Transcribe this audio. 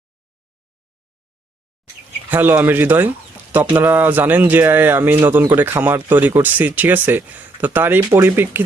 Hello, আমি হৃদয়। তো আপনারা জানেন যে আমি নতুন করে খামার তৈরি করছি, ঠিক আছে? তো তারই পরিপ্রেক্ষিতে।